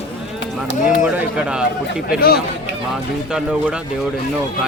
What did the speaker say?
మరి మేము కూడా ఇక్కడ పుట్టి పెరిగినాం. మా జీవితాల్లో కూడా దేవుడు ఎన్నో.